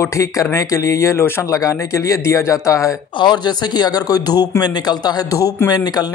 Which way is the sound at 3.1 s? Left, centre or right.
Left.